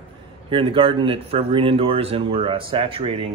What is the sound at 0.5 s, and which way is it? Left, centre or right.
Speech, centre.